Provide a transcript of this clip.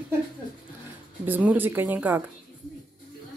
Без Мурзика никак.